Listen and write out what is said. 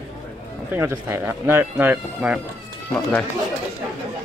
I think I'll just take that. No, no, no, not today.